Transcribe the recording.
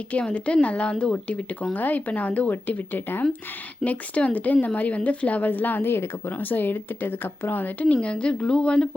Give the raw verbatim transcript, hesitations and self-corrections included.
வந்துட்டு நல்லா வந்து ஒட்டி விட்டுக்கோங்க. இப்போ நான் வந்து ஒட்டி விட்டுட்டேன். நெக்ஸ்ட்டு வந்துட்டு இந்த மாதிரி வந்து ஃப்ளவர்ஸ்லாம் வந்து எடுக்க போகிறோம். ஸோ எடுத்துட்டதுக்கப்புறம் வந்துட்டு நீங்கள் வந்து க்ளூ வந்து.